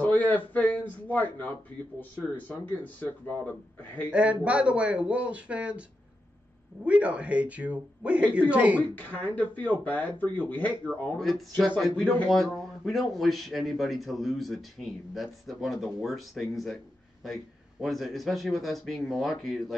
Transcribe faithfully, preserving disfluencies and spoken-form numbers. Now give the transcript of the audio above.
So yeah, fans, lighten up, people. Seriously, I'm getting sick of all the hate. And by the way, Wolves fans, we don't hate you. We hate your we feel, team. We kind of feel bad for you. We hate your owner. just It's like we don't want. We don't wish anybody to lose a team. That's the, one of the worst things that, like, what is it? Especially with us being Milwaukee, like.